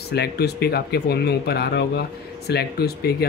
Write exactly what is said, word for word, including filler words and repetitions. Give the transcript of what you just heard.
Select to speak आपके phone में ऊपर आ रहा होगा, select to speak.